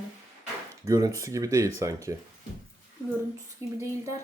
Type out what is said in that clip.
Görüntüsü gibi değil sanki. Görüntüsü gibi değil der.